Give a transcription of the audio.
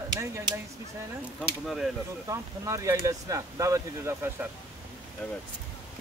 Ne yayla ismi söyle? Sultanpınar Yaylası. Sultanpınar Yaylası'na davet ediyoruz arkadaşlar. Evet.